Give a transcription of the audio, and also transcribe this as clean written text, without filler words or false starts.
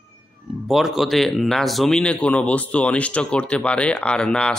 বরকতে না জমিনে কোনো বস্তু অনিষ্ট করতে পারে আর না।